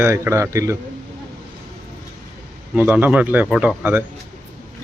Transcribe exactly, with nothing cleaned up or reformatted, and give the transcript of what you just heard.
ఇక్కడ టిల్లు నువ్వు దండం పెట్టలే ఫోటో అదే.